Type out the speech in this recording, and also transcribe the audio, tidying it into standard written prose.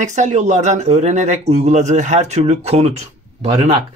Geleneksel yollardan öğrenerek uyguladığı her türlü konut, barınak,